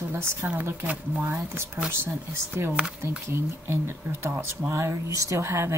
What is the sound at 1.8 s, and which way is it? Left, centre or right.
Speech, right.